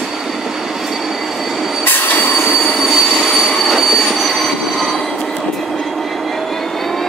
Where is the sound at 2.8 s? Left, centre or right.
Centre.